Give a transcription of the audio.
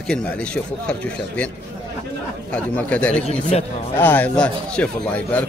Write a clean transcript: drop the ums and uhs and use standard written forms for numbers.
لكن معليش شوفوا خرجوا شابين هادو كذلك. الله شوف الله يبارك.